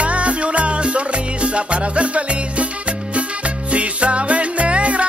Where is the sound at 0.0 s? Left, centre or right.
Right.